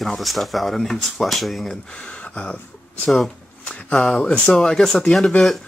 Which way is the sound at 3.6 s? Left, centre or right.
Centre.